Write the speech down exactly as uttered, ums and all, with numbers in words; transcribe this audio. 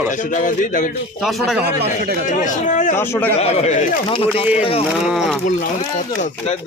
চারশো টাকা দিই দেখো। চারশো টাকা হবে, চারশো টাকা হবে না, না, চারশো টাকা হবে না। বললাম আমাদের খরচা আছে।